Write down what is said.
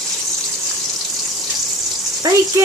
Ay,